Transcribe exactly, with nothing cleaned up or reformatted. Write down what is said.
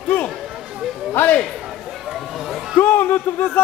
Tourne. Allez. Tourne autour de ça.